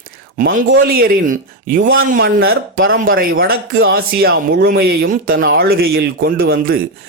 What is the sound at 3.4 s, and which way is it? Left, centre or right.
Speech, right.